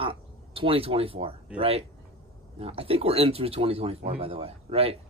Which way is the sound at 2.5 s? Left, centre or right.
Right.